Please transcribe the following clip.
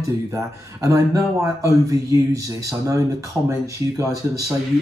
Do that. And I know I overuse this. I know in the comments you guys are going to say you